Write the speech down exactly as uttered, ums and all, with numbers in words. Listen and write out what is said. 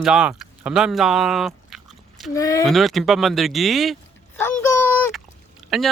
자, 감사합니다. 네. 오늘 김밥 만들기 성공! 안녕.